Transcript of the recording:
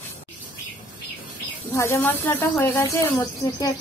ভাজা মশলাটা হয়ে গেছে, এর মধ্যে থেকে।